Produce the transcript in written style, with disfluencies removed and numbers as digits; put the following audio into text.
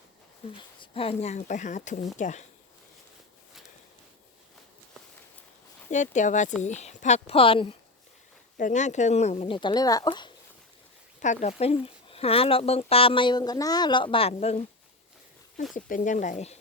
พายางไปหาถุงจ้ะ ยายเตี๋ยวว่าสิพักผ่อน เลิกงานเครื่องมือมันนี่ก็เลยว่าโอ๊ย พักเดี๋ยวไป หาเลาะเบิงปลาใหม่เบิงก็น่าเลาะบ้านเบิง มันสิเป็นยังไง